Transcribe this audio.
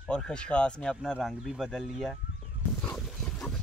और खसखस ने अपना रंग भी बदल लिया।